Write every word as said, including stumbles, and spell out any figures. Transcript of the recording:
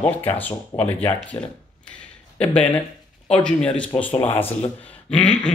Al caso o alle chiacchiere. Ebbene, oggi mi ha risposto l'A S L.